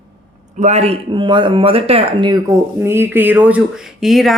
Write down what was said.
వారి మొదట నీకు ఈరోజు ఈ